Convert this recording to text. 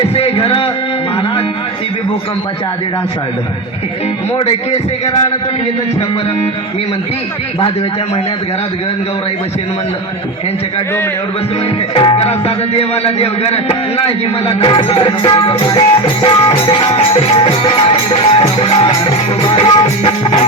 केसे घर महाराज, ती बी भूकंपाच्या आधी ढासळलं. मोड केसे घरानं तुटके तर छपर. मी म्हणती भादव्याच्या महिन्यात घरात गण गौराई बसेन म्हणलं, ह्यांच्या काय डोंबल्यावर बसून घरात साधं देवाला देवघर नाही. मला दाखला नको गं बाई. नको बाई.